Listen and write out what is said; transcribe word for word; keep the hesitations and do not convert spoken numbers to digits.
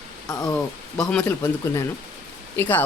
బహుమతులు పొందుకున్నాను. ఇక.